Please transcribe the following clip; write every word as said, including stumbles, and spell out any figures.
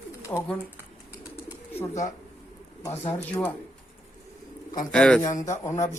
O gün şurada pazarcı var. Kantarın Evet. yanında ona bir